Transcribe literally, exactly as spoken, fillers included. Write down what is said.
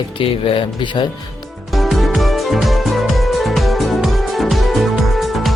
একটি বিষয়।